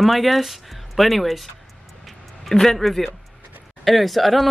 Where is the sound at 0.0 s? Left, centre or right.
Centre.